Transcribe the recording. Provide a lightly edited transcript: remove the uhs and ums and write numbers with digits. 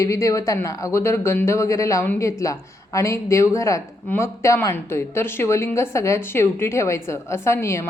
देवी देवतांना अगोदर गंध वगैरे लावून घेतला आणि देवघरात मग त्या मांडतोय. तर शिवलिंग सगळ्यात शेवटी ठेवायचं असा नियम.